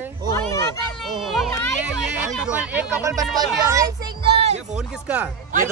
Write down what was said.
और ये एक कपल बनवा दिया है। ये फोन किसका? ये।